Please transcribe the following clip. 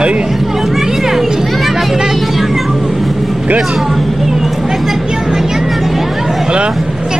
Ahí. Gracias. Hola.